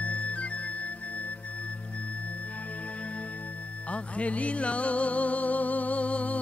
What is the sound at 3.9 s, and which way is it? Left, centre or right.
Music, left.